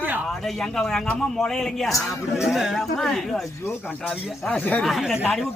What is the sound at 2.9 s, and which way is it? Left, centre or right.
Speech, centre.